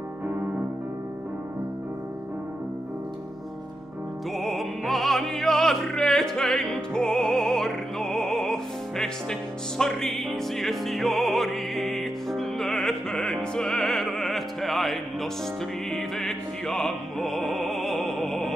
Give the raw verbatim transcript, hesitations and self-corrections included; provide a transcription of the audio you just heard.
Domani avrete intorno feste, sorrisi e fiori, ne penserete ai nostri vecchi amori.